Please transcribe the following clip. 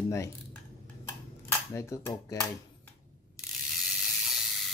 Này lấy cất ok.